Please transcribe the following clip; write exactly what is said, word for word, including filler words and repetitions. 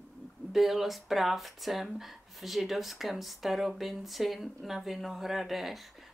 Byl správcem v židovském starobinci na Vinohradech.